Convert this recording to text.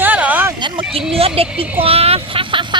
อเหรอ งั้นมากินเนื้อเด็กดีกว่า